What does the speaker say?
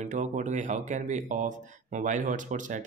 Talk about how can we off mobile hotspot setting.